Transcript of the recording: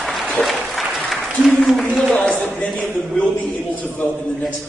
Do you realize that many of them will be able to vote in the next